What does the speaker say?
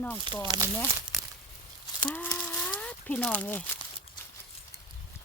น้องกอนี่แหม ป๊าด พี่น้องเอ้ย